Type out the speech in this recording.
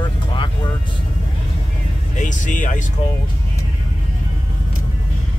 Klock Werks, AC, ice cold.